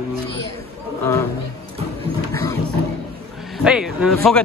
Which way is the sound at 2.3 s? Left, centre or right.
Centre.